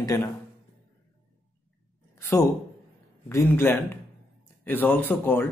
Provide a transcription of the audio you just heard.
Antenna. So, green gland is also called.